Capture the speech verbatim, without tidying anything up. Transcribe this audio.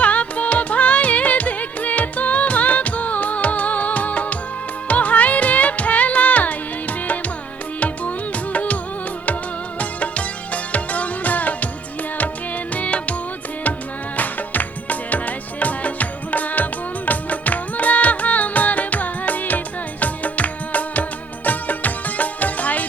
বাপ ভাইয়ে দেখলে তোমাকো, ও হাইরে ফেলাইবে মারি বন্ধু। তোমরা বুঝিয়াও কেনে বোঝেন না, জেলায় সেলায় সোনা বন্ধু তোমরা আমার বাড়িতে আইসেন না। হাই।